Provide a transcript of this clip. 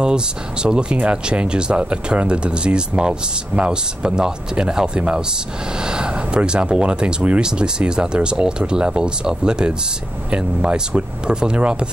So looking at changes that occur in the diseased mouse but not in a healthy mouse. For example, one of the things we recently see is that there's altered levels of lipids in mice with peripheral neuropathy.